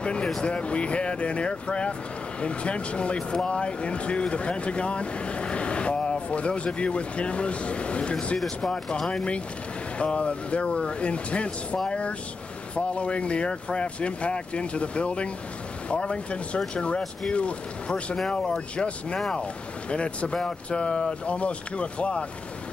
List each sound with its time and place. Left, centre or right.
0.0 s speech: left
19.1 s speech: centre
19.9 s speech: left